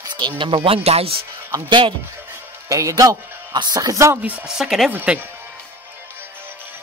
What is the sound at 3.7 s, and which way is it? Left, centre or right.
Speech, right.